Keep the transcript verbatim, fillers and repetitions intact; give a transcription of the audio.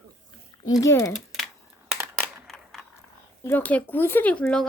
이게 이렇게 구슬이 굴러가.